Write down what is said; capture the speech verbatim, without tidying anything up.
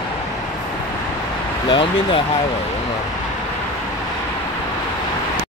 兩邊都係 highway 啊嘛。